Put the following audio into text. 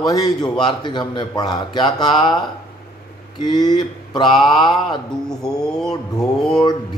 वही जो वार्तिक हमने पढ़ा, क्या कहा कि प्रादुहो ढो।